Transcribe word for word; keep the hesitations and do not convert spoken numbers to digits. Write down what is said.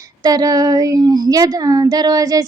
तर या दरवाजाच्या.